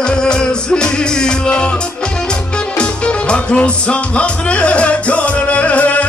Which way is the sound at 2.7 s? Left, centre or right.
Centre.